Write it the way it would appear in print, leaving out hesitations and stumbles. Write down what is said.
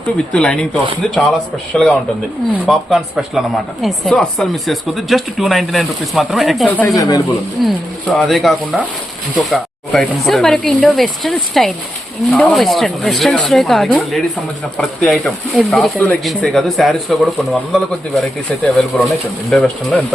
With lining తో వస్తుంది. చాలా స్పెషల్ గా ఉంటుంది. పాప్కార్న్ స్పెషల్ అన్నమాట. Yes, sir. So అస్సలు మిస్ చేసుకోవద్దు. జస్ట్ ₹299 మాత్రమే. XL size available ఉంది. సో అదే కాకుండా ఇంకొక ఐటమ్. సో మరొక Indo western style, Indo western, westerns లో కాదు. లేడీస్ సంబంధించిన ప్రతి item, Every tops, leggings కాదు, శారీస్ లో కూడా కొన్ని వందల కొద్ది వెరైటీస్ అయితే అవైలబుల్ ఉన్నాయి. చూడండి, ఇండో వెస్టర్న్ లో ఎంత.